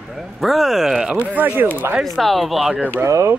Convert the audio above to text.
Bruh, I'm a fucking lifestyle vlogger, bro.